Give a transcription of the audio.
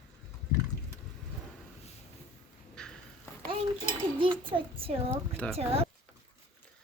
En çok діточок. Так.